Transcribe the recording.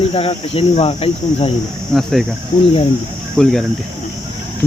टाका, कशाने वा, काहीच कोण सांगितलं. असं आहे का? Full guarantee. Full guarantee.